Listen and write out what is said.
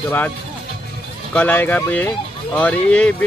के बाद कल आएगा ये। और ये।